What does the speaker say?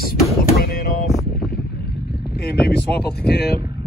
Pull the front end off and maybe swap out the cab.